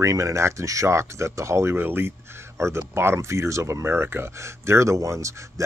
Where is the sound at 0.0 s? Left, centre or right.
Right.